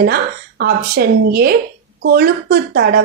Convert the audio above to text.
Option A கொழுப்பு தடவ.